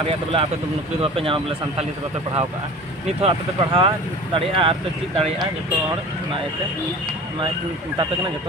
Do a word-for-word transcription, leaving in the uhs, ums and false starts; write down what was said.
ᱨᱮᱭᱟᱜ ᱫᱚ ᱵᱚᱞᱮ ᱟᱯᱮ ᱫᱚ ᱱᱚᱠᱨᱤ ᱫᱚ ᱵᱟᱯᱮ ᱧᱟᱢᱟ ᱵᱚᱞᱮ ᱥᱟᱱᱛᱟᱞᱤ ᱛᱮ ᱵᱟᱯᱮ ᱯᱟᱲᱦᱟᱣ ᱠᱟᱜᱼᱟ᱾ ᱱᱤᱛ ᱦᱚᱸ ᱟᱯᱮ ᱯᱮ ᱯᱟᱲᱦᱟᱣ ᱫᱟᱲᱮᱭᱟᱜᱼᱟ ᱟᱨ ᱯᱮ ᱪᱮᱫ ᱫᱟᱲᱮᱭᱟᱜᱼᱟ ᱡᱚᱛᱚ ᱦᱚᱲ᱾ ᱚᱱᱟ ᱤᱭᱟᱹᱛᱮ ᱚᱱᱟ ᱤᱭᱟᱹᱛᱮᱧ ᱢᱮᱛᱟ ᱯᱮ ᱠᱟᱱᱟ ᱡᱚᱛᱚ।